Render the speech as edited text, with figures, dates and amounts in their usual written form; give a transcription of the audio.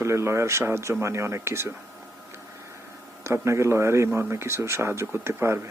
Lawyer সাহায্য মানে অনেক কিছু। তো আপনাকে লয়ার এই মর্মে কিছু সাহায্য করতে পারবে।